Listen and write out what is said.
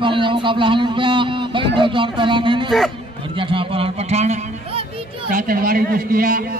مقابلا هلن پيا، ٻئي نوجوان پهلوان آهن. وري جٺا پهلوان پٺاڻ چاچڙ واري ڪشتي آ.